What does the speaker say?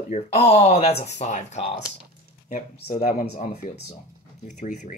Oh, that's a 5 cost. Yep, so that one's on the field still. You're 3/3.